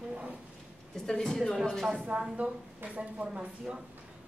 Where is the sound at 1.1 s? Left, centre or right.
Centre.